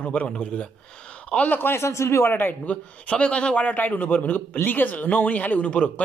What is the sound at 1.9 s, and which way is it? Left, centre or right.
Speech, left.